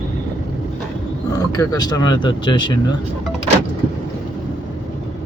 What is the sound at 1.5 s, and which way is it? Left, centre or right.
Speech, centre.